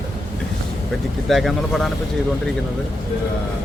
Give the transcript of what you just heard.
ഇപ്പോൾ ടിക്കറ്റാക്കാന്നുള്ള പടമാണ് ഇപ്പോൾ ചെയ്തുകൊണ്ടിരിക്കുന്നത്.